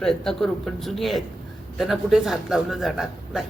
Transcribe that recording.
प्रयत्न करू, पण जुनी आहेत त्यांना कुठेच हात लावलं जाणार नाही.